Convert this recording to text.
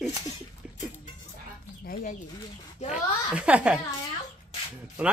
Để gia vị vô. Chưa. Nghe lời không?